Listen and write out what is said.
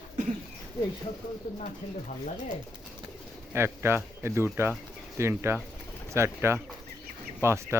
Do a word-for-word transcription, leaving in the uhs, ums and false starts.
এই সব কবুতর না খেললে ভাল লাগে। একটা, দুটা, তিনটা, চারটা, পাঁচটা।